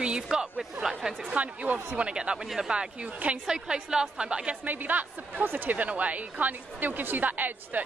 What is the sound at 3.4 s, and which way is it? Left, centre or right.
A woman's voice, centre.